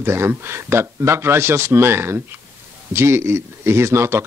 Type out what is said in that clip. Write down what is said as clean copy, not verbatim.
Them that that righteous man, he's now talking.